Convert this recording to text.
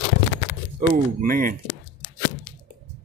Oh, man.